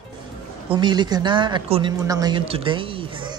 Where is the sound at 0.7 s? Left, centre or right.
Centre.